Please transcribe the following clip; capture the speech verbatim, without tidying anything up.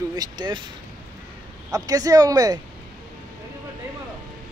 Steph, अब कैसे होंगे मैं?